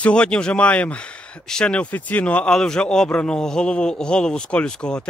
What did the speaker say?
Сьогодні вже маємо ще неофіційного, але вже обраного голову Сколівського.